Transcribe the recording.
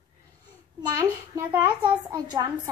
Then Nogara does a drum